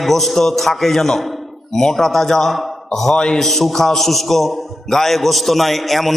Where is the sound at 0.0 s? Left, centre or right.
Centre.